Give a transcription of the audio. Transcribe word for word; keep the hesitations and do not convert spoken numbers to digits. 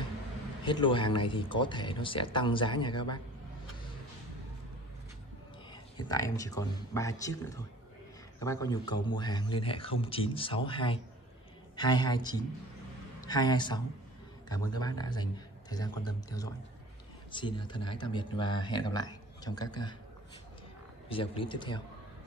Hết lô hàng này thì có thể nó sẽ tăng giá nha các bác. Hiện tại em chỉ còn ba chiếc nữa thôi. Các bác có nhu cầu mua hàng liên hệ không chín sáu hai hai hai chín hai hai sáu. Cảm ơn các bác đã dành thời gian quan tâm theo dõi. Xin thân ái tạm biệt và hẹn gặp lại trong các video clip tiếp theo.